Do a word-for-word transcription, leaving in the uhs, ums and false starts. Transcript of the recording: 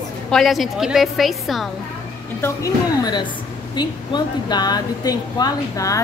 Olha, gente, que Olha. Perfeição. Então, inúmeras. Tem quantidade, tem qualidade.